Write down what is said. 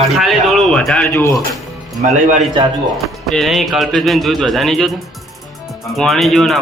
ખાલી થોડું વધારે જુઓ. મલાઈવાળી ચા જુઓ. એ નહીં, કલ્પેશભાઈ, દૂધ વધારે નહીં જોતું, પાણી જેવું ના.